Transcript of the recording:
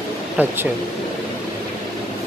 Touch చేయండి.